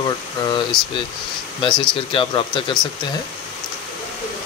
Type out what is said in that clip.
इस पर मैसेज करके आप राब्ता कर सकते हैं।